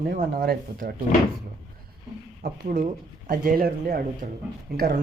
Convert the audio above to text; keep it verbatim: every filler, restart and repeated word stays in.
One hour అయిపోతుంది ఆ two అవర్స్లో. అప్పుడు ఆ జైలర్ ఉండి అడుగుతాడు, ఇంకా రెండు.